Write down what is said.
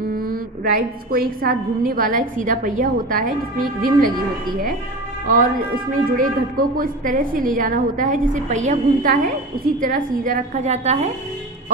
Rides को एक साथ घूमने वाला एक सीधा पहिया होता है जिसमें एक रिम लगी होती है और उसमें जुड़े घटकों को इस तरह से ले जाना होता है जिसे पहिया घूमता है उसी तरह सीधा रखा जाता है।